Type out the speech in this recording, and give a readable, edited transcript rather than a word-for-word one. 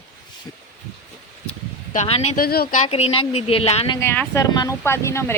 તો આને તો જો કાકરી નાખી દીધી, એટલે આને કઈ આસરમાં ઉપાધિ ન.